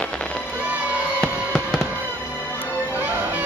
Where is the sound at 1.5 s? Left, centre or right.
Centre.